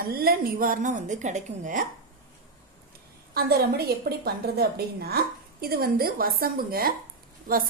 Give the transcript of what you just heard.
நல்ல நிவாரணம் வந்து கிடைக்குங்க. அந்த ரெமடி எப்படி பண்ணுறது அப்படின்னா, இது வந்து வசம்புங்க.